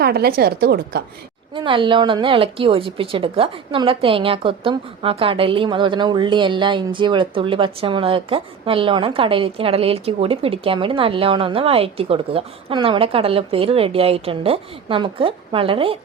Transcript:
കടല ചേർത്ത് കൊടുക്കാം. ഇനി നല്ലോണം ഒന്ന് ഇളക്കി യോജിപ്പിച്ചെടുക്കുക. നമ്മുടെ തേങ്ങാക്കൊത്തും ആ കടലയും അതുപോലെ തന്നെ ഉള്ളിയെല്ലാം ഇഞ്ചി വെളുത്തുള്ളി പച്ചമുളകൊക്കെ നല്ലോണം കടലയിലേക്ക് കൂടി പിടിക്കാൻ വേണ്ടി നല്ലോണം ഒന്ന് വഴറ്റി കൊടുക്കുക. അങ്ങനെ നമ്മുടെ കടലപ്പേര് റെഡി ആയിട്ടുണ്ട്. നമുക്ക് വളരെ